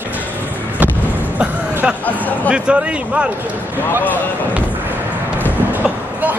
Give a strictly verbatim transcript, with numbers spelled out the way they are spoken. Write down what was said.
Du tar i marken.